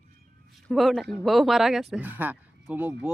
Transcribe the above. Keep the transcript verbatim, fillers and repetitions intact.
বউ নাই, বউ মারা গেছে। কমু।